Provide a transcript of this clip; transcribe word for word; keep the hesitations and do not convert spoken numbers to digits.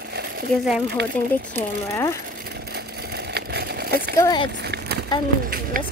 Because I'm holding the camera. Let's go ahead. Um, let's.